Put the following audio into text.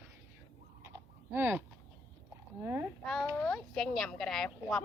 เอ้ยเสียงยำก็ได้ควบ